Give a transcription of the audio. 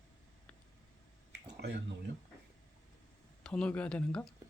아예 안 나오냐? 더 녹여야 되는가?